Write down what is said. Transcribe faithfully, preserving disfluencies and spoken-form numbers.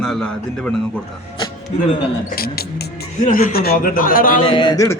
അല്ല, അതിന്റെ പെണ്ണുങ്ങൾ കൊടുക്കാം. ഇത് രണ്ടും നോക്കട്ടെ. ഇത്.